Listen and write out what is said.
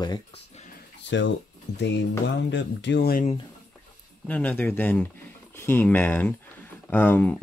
So they wound up doing none other than He-Man.